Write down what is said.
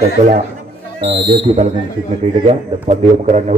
11 Jersey පැළඳින් සිටින ක්‍රීඩකයා දැන් පන්දු යොමු කරන්න.